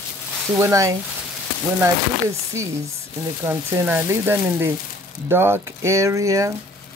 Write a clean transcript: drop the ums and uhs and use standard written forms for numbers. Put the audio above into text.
See, when I put the seeds in the container, I leave them in the dark area.